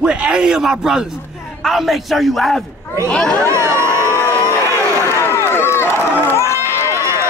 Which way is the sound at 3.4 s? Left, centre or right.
Right.